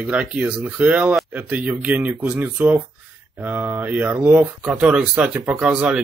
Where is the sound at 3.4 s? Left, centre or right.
Right.